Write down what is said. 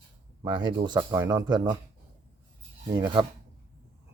มาให้ดูสักหน่อยนอนเพื่อนเนาะ นี่นะครับ